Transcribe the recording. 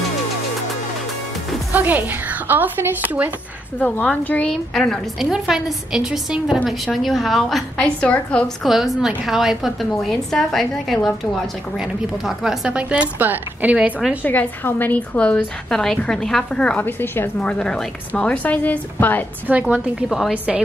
Okay, all finished with the laundry. I don't know, does anyone find this interesting that I'm like showing you how I store Cope's clothes and like how I put them away and stuff? I feel like I love to watch like random people talk about stuff like this, but anyways, I wanted to show you guys how many clothes that I currently have for her. Obviously she has more that are like smaller sizes, but I feel like one thing people always say